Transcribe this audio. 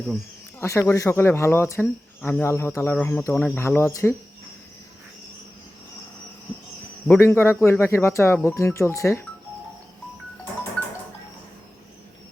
আশা করি সকলে ভালো আছেন। আমি আল্লাহ তাআলার রহমতে অনেক ভালো আছি। বোর্ডিং করা কোয়েল পাখির বাচ্চা বুকিং চলছে।